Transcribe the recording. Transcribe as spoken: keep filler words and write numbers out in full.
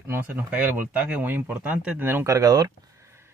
No se nos caiga el voltaje, muy importante tener un cargador.